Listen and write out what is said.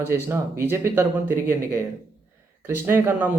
చేసినా బీజేపీ తరపున తిరిగి ఎన్నికయ్యారు. కృష్ణయ్య కన్నా.